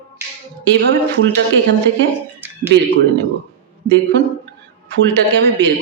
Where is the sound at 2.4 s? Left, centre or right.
Centre.